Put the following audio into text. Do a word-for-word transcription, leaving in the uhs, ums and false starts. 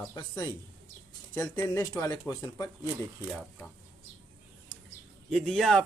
आपका सही है। चलते हैं नेक्स्ट वाले क्वेश्चन पर। ये देखिए आपका ये दिया।